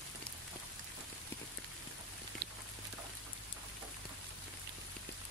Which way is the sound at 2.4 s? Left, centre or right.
Right.